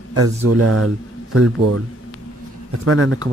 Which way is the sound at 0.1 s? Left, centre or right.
Right.